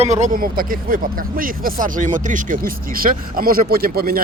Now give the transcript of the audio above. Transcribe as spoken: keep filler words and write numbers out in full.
Ми робимо в таких випадках? Ми їх висаджуємо трішки густіше, а може, потім поміняємо.